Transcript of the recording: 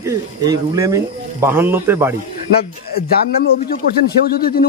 এই রুহুল আমিন 52-তে বাড়ি। না, যার নামে অভিযোগ করছেন সেও যদি তিনি।